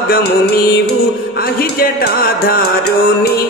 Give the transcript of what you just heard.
నీవు అహిజటాధారుని.